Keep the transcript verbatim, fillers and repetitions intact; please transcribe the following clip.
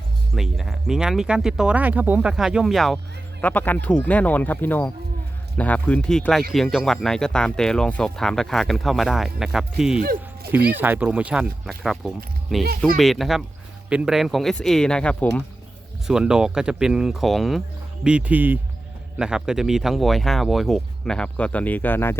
นี่นะฮะมีงานมีการติดต่อได้ครับผมราคาย่อมเยาวรับประกันถูกแน่นอนครับพี่น้อง นะฮะพื้นที่ใกล้เคียงจังหวัดไหนก็ตามแต่ลองสอบถามราคากันเข้ามาได้นะครับที่ทีวีชัยโปรโมชั่นนะครับผมนี่ตู้เบสนะครับเป็นแบรนด์ของ เอส เอ นะครับผม ส่วนดอกก็จะเป็นของ บี ที นะครับก็จะมีทั้ง วอย ห้า วอย หก นะครับก็ตอนนี้ก็น่าจะ